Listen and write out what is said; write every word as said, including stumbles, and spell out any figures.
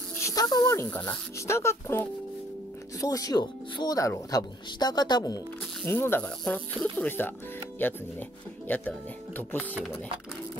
下が悪いんかな。下がこの、そうしよう。そうだろう、多分。下が多分、布だから、このツルツルしたやつにね、やったらね、トプッシーもね、